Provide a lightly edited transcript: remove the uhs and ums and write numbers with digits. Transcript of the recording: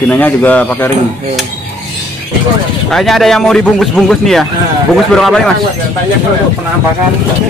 Betinanya juga pakai ring. Kayaknya ada yang mau dibungkus-bungkus nih ya. Bungkus burung apa nih, Mas? Untuk penampakan.